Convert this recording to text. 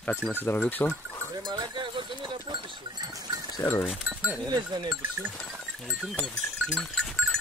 Κάτσε να σε τραβήξω. Ρε μαλάκα, εγώ τον είδα που έπεσε. Ξέρω, ρε. Τι λες δεν έπεσε; Γιατί δεν έπεσε;